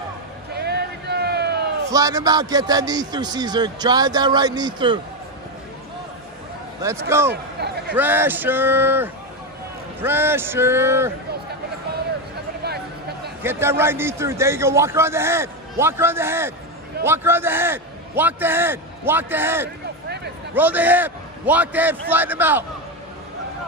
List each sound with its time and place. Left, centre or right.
0.5 s a sound: right
1.9 s a man's voice: centre
6.8 s a man's voice: centre
7.6 s a man's voice: right
7.9 s a man's voice: centre
12.6 s a sound: right
13.4 s a man's voice: centre